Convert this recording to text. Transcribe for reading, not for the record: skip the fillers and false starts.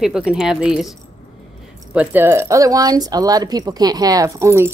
People can have these. But the other ones, a lot of people can't have. Only